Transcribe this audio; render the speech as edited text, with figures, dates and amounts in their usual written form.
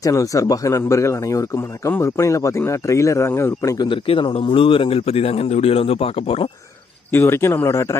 Channel சார்பாக நண்பர்கள் அனைவருக்கும் வணக்கம். விற்பனையில் பார்த்தீங்கன்னா ட்ரெய்லர் தாங்க விற்பனைக்கு வந்திருக்கு. இதனோட முழு விவரங்கள் பற்றி தாங்க இந்த வீடியோவில் வந்து பார்க்க போகிறோம். இது வரைக்கும் நம்மளோட.